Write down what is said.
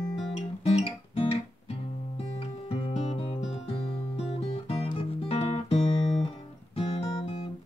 (no speech)